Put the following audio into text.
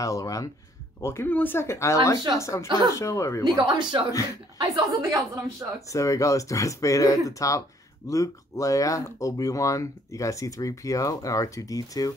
Kylo Ren. Well, give me 1 second. I like this. I'm trying to show everyone. Nico, I'm shook. I saw something else and I'm shook. So there we go. It's Darth Vader at the top. Luke, Leia, Obi-Wan. You got C-3PO and R2-D2.